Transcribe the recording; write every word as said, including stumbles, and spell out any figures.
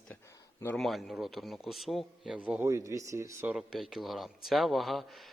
Нормальну роторну косу вагою двісті сорок п'ять кілограмів. Ця вага.